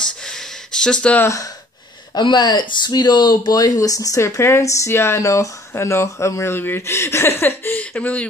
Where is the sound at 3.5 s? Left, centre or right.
Left.